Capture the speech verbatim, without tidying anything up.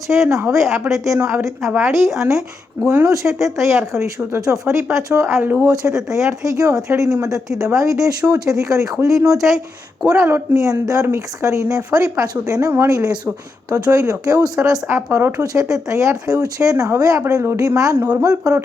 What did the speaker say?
છે અને હવે આપણે તેનો આવી રીતના વાળી અને ગોયણું છે તે તૈયાર કરીશું. તો જો ફરી પાછો આ લુવો છે તે તૈયાર થઈ ગયો. હથેળીની મદદથી દબાવી દેશું જેથી કરી ખુલી ન જાય. કોરા લોટની અંદર મિક્સ કરીને ફરી પાછું તેને વણી લેશું. તો જોઈ લો કેવું સરસ આ પરોઠું છે તે તૈયાર થયું છે. અને હવે આપણે લોઢીમાં નોર્મલ પરોઠા.